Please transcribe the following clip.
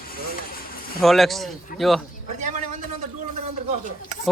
Rolex જો.